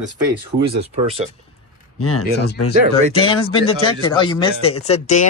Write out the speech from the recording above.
His face. Who is this person? Yeah, it says basically, there, right Dan has been detected. Oh, you missed it. It said Dan.